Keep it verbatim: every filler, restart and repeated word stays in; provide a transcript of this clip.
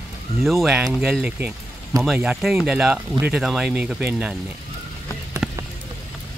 ලෝ angle එකෙන්. මම යට ඉඳලා උඩට තමයි මේක පෙන්වන්නේ.